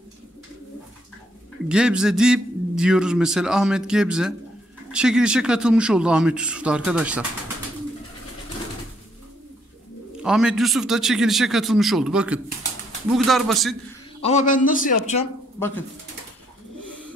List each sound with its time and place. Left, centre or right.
1.7 s a man's voice: centre
10.2 s a man's voice: centre
14.2 s speech: left